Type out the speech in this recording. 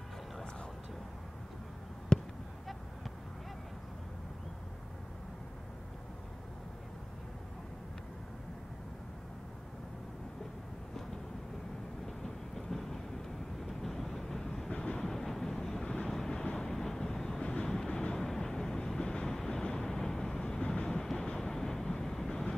I know it's valid too.